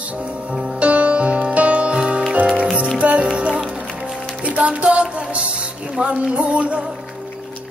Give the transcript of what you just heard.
Αυτή, παιδιά, ήταν τότε η μανούλα.